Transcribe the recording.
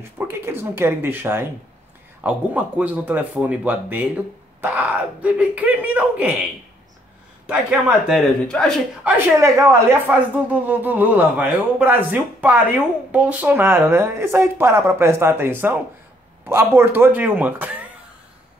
Por que que eles não querem deixar, hein? Alguma coisa no telefone do Adélio incrimina alguém. Tá aqui a matéria, gente. Achei legal ali a fase do Lula, vai. O Brasil pariu Bolsonaro, né? E se a gente parar pra prestar atenção, abortou Dilma.